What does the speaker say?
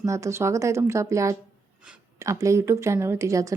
तर स्वागत आहे तुमचं आपल्या यूट्यूब चॅनलवरती, ज्याचं.